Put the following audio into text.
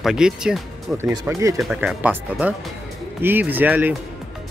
Спагетти. Ну, это не спагетти, а такая паста, да? И взяли.